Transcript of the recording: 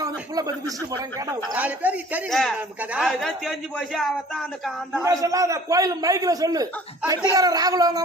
வந்து புள்ள பத்தி விசிட்டு போறாங்க கேட்டாங்க. நாலு பேருக்கு தெரியும் நம்ம கதை. அதுதான் தெரிஞ்சு போச்சு. அவன் தான் அந்த சொல்லாத கோயில் மைக்ல சொல்லு. கட்சிக்காரன் ராகுல் அவங்க.